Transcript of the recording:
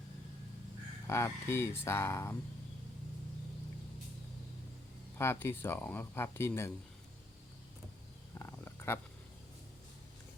ภาพที่ 3 ภาพที่ 2 แล้วก็ภาพที่ 1 เอาละครับ